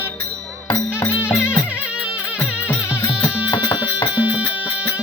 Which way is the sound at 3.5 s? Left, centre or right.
Left.